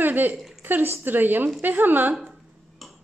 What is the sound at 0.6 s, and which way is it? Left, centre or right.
A woman's voice, right.